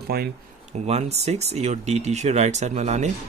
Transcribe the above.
0.16 यो dt चाहिँ right साइडमा लाने।